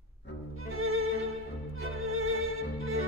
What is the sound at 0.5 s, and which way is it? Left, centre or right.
Music, right.